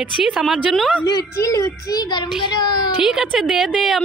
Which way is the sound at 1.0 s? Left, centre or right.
Left.